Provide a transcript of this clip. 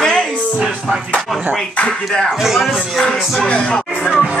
Just like the one-way ticket out.